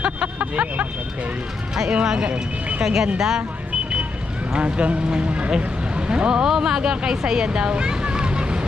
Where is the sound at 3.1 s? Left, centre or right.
Centre.